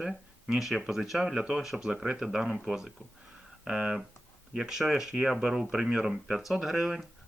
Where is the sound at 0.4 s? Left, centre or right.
Centre.